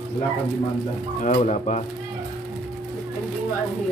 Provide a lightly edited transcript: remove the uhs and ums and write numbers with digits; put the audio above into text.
Wala pang demanda. Ah, wala pa. Hindi nga ang.